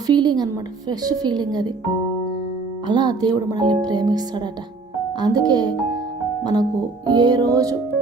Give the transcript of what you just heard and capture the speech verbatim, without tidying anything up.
Feeling అనమాట, fresh feeling అది. అలా దేవుడు మనల్ని ప్రేమిస్తాడట. అందుకే మనకు ఏ రోజు.